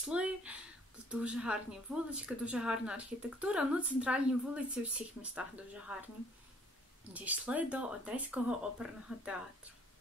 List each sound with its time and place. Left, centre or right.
0.1 s a woman's voice: centre
7.2 s a woman's voice: centre